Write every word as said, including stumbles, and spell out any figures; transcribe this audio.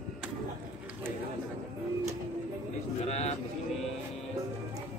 Ini sekarang di sini.